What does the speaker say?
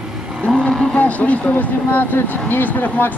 Экипаж 318, Нестеров Максим.